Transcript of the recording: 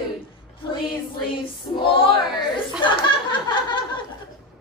Please leave s'mores.